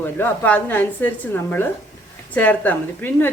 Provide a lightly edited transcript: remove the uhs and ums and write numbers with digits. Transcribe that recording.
അപ്പോൾ അതിനനുസരിച്ച് നമ്മൾ ചേർത്താൽ മതി. പിന്നെ.